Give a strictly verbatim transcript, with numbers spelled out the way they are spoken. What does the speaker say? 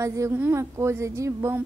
Fazer alguma coisa de bom.